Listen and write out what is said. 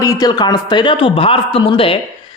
ರೀತಿಯಲ್ಲಿ ಕಾಣಿಸ್ತಾ ಇದೆ ಅಥವಾ ಭಾರತದ ಮುಂದೆ?